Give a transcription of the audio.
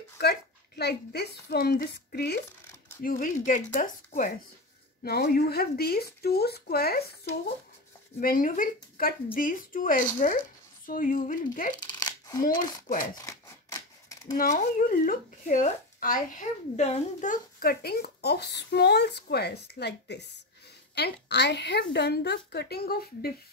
Cut like this from this crease, you will get the squares. Now you have these two squares, so when you will cut these two as well, so you will get more squares. Now you look here, I have done the cutting of small squares like this, and I have done the cutting of